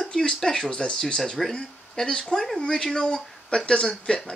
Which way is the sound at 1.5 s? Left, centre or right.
Centre.